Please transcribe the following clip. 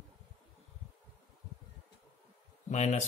Minus.